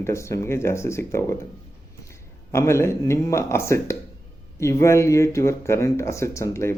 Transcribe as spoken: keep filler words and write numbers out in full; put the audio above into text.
Interest ನಿಮಗೆ ಜಾಸ್ತಿ ಸಿಗ್ತಾ ಹೋಗುತ್ತೆ. ಆಮೇಲೆ ನಿಮ್ಮ asset, evaluate your current assets and.